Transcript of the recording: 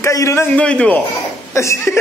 ꯀꯩꯅꯣ ꯅꯪ ꯅꯣꯏꯗꯨꯕꯣ?